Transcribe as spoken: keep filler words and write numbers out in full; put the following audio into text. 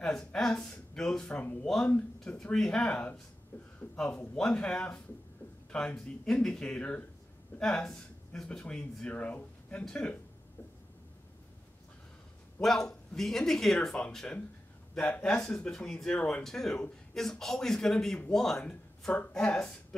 As s goes from one to three halves of one half times the indicator s is between zero and two. Well, the indicator function that s is between zero and two is always going to be one for s.